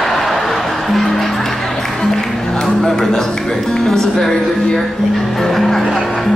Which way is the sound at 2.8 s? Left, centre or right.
Centre.